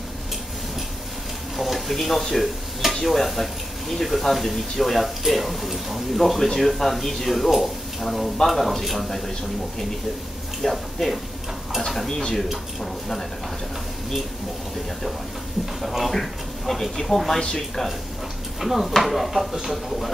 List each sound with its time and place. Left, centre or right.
1.6 s speech: centre
10.6 s speech: centre
12.1 s speech: left
15.8 s speech: centre
16.1 s speech: centre
18.6 s speech: centre